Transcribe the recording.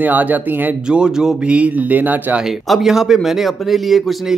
आ जाती हैं, जो जो भी लेना चाहे। अब यहाँ पे मैंने अपने लिए कुछ नहीं।